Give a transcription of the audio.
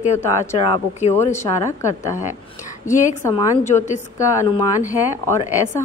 के उतार चढ़ावों की ओर इशारा करता है। ये एक समान ज्योतिष का अनुमान है और ऐसा।